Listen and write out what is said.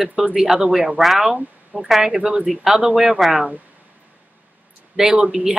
If it was the other way around, okay, if it was the other way around, they would be